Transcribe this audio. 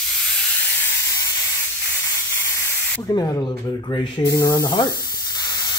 We're going to add a little bit of gray shading around the heart.